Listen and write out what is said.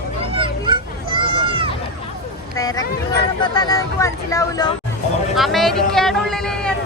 തിരക്ക് കാണുമ്പോ തന്നെ നിനക്ക് മനസ്സിലാവൂലോ അമേരിക്കയുടെ ഉള്ളിൽ.